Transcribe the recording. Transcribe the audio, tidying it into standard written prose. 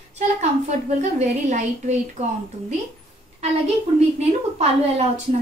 చాలా కంఫర్టబుల్గా very light వెయిట్గా ఉంటుంది. అలాగే ఇప్పుడు మీకు నేను పళ్ళు ఎలా వచ్చిందో.